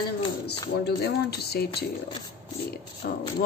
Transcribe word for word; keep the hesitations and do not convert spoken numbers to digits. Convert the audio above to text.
Animals, what do they want to say to you? The uh,